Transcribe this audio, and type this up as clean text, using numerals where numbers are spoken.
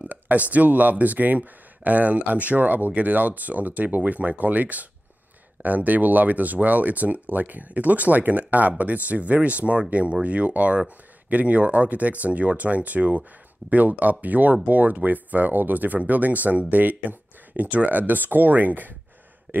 I still love this game, and I'm sure I will get it out on the table with my colleagues, and they will love it as well. It looks like an app, but it's a very smart game where you are getting your architects and you are trying to build up your board with all those different buildings, and they the scoring.